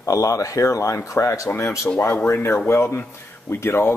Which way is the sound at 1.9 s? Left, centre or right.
Left.